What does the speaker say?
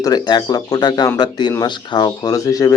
1 লক্ষ টাকা আমরা 3 মাস খাওয়া খরচ হিসেবে।